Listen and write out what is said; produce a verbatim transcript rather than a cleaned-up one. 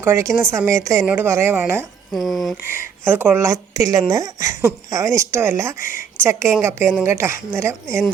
കുഴയ്ക്കുന്ന സമയത്ത് എന്നോട് പറയുവാണ് അത് കൊള്ളത്തില്ലെന്ന്. അവനിഷ്ടമല്ല ചക്കയും കപ്പയൊന്നും കേട്ടോ. അന്നേരം.